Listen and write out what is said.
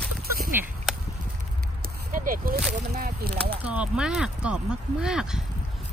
เนี่ย แค่เด็ดก็รู้สึกว่ามันน่ากินแล้วอ่ะ กรอบมากกรอบมากๆ